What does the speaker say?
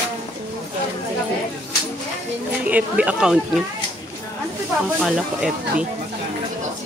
Yung FB account niyo. Akala ko FB.